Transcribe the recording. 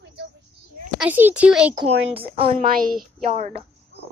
I see two acorns on my yard.